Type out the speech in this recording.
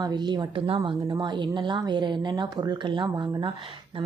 வெள்ளி மட்டும்தான் வாங்கணுமா, என்னெல்லாம் வேறு என்னென்ன பொருட்கள்லாம் வாங்கினா நம்ம.